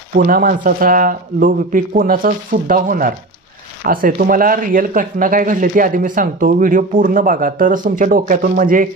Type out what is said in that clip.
पुन्हा माणसाचा लो बीपी कोणाचा सुद्धा होणार असं आहे. तुम्हाला रिअल घटना काय घडली ती आधी मी सांगतो, व्हिडिओ पूर्ण बघा तरच तुमच्या डोक्यातून म्हणजे.